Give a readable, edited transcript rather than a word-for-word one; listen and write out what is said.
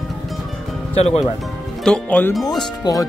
चलो कोई बात नहीं। तो ऑलमोस्ट पहुंच।